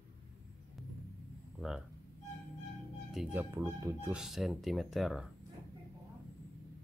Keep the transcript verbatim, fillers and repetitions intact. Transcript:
Nah, tiga puluh tujuh sentimeter.